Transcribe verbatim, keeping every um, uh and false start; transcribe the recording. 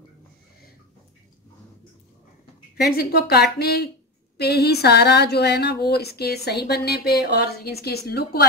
Friends, इनको काटने पे ही सारा जो है ना वो इसके सही बनने पे और इसकी इस लुक।